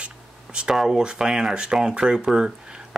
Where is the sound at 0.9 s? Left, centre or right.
Centre.